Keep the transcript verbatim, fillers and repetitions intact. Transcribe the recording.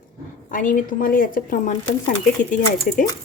आणि मी तुम्हाला याचं प्रमाण पण सांगते किती घ्यायचे ते.